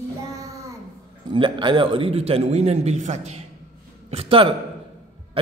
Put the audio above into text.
لا، أنا أريد تنوينا بالفتح. اختار.